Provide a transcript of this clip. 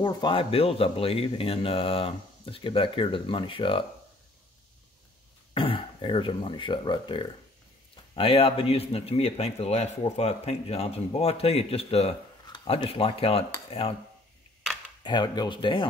Or 5 builds, I believe. And let's get back here to the money shot. There's our money shot right there. I've been using the Tamiya paint for the last 4 or 5 paint jobs, and boy, I tell you, just I just like how it goes down.